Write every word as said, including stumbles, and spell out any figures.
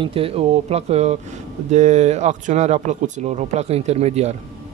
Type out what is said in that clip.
o placă de acționare a plăcuțelor, o placă intermediară.